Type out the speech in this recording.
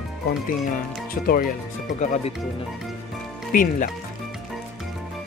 Konting tutorial sa pagkakabit po ng pin lock.